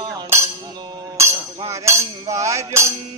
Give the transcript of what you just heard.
മരൻ വരുന്നു.